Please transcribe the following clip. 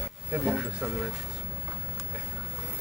Ja bi ovde sad vrećicu.